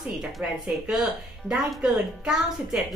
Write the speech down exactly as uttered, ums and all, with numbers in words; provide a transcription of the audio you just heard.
สี่ จากแบรนด์เซเกอร์ได้เกิน เก้าสิบเจ็ด